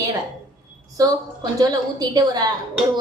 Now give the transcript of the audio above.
தேவை. ஸோ கொஞ்சோல ஊற்றிட்டு ஒரு ஒரு